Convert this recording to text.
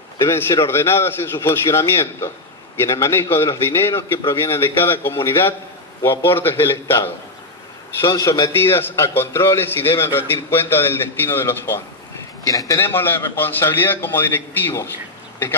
Deben ser ordenadas en su funcionamiento y en el manejo de los dineros que provienen de cada comunidad o aportes del Estado. Son sometidas a controles y deben rendir cuenta del destino de los fondos. Quienes tenemos la responsabilidad como directivos de